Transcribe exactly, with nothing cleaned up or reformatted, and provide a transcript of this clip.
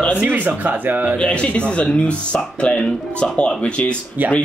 A series of cards. Yeah. Actually, this is a new sub-clan support, which is yeah.